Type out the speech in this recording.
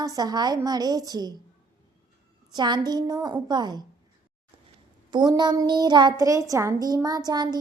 સહાય મળે છે. ચાંદીનો ઉપાય. પૂનમની રાત્રે ચાંદીમાં ચાંદી.